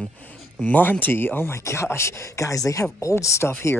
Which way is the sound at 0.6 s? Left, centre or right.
Left.